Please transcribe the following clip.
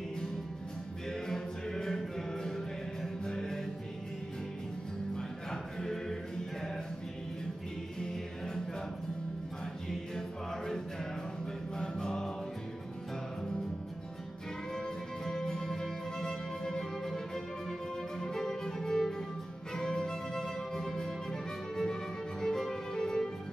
Filter good and let me eat. My doctor, he asked me to pee in a cup. My GFR is down, but my volume's up.